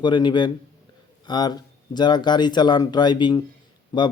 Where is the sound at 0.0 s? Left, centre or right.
Centre.